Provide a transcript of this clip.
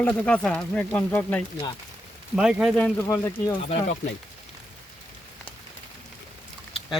ফলটা তো কাঁচা, আপনি কোন টক নাই? না। ভাই, খাই দেখেন তো ফলটা কি অবস্থা। আবার টক নাই।